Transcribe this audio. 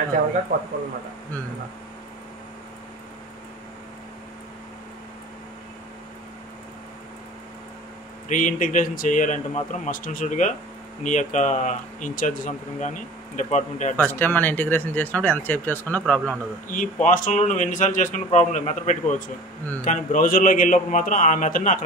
అవ్వాలి కాబట్టి కొత్త అనమాట. రీఇంటిగ్రేషన్ చేయాలంటే మాత్రం మస్ట్ అండ్ షుడ్గా నీ యొక్క ఇన్ఛార్జ్ సంతకం కానీ department head. First time మనం ఇంటిగ్రేషన్ చేసినప్పుడు ఎంత సేపు చేసుకున్నా ప్రాబ్లం ఉండదు. ఈ పోస్టర్లో నువ్వు ఎన్నిసార్లు చేసుకున్న ప్రాబ్లం లేదు, మెథడ్ పెట్టుకోవచ్చు. కానీ బ్రౌజర్లోకి వెళ్ళినప్పుడు మాత్రం ఆ మెథడ్ని అక్కడ.